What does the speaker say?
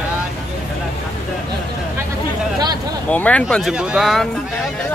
Momen penjemputan.